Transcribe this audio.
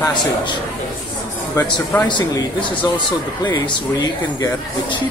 Passage. But surprisingly, this is also the place where you can get the cheapest.